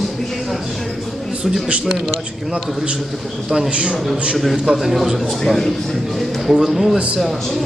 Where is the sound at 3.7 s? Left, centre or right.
Right.